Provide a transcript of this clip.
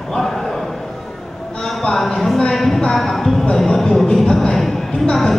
Và ngày hôm nay chúng ta tập trung về ngôi chùa Duy Thất này, chúng ta thực.